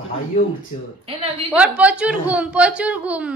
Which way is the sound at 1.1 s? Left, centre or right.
Centre.